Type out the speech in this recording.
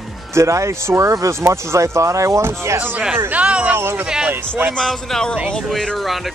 Did I swerve as much as I thought I was? Yes, you were all over the place. 20 miles an hour all the way to Irondequoit.